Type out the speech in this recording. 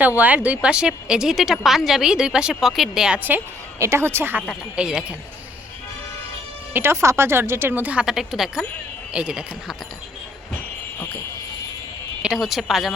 Wire দুই পাশে, যেহেতু এটা পাঞ্জাবি, দুই পাশে পকেট দেয়া আছে। এটা হচ্ছে হাতাটা, এই যে দেখেন, এটাও ফাঁপা জর্জেটের মধ্যে। হাতাটা একটু দেখান, এই যে দেখেন হাতাটা। ওকে, এটা হচ্ছে পাজামা।